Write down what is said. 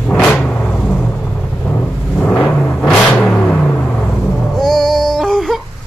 Oh!